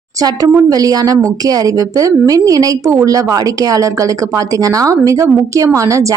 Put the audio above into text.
சற்று முன் வெளியான முக்கிய அறிவிப்பு. மின் இணைப்பு உள்ள வாடிக்கையாளர்களுக்கு பார்த்தீங்கன்னா மிக முக்கியமான.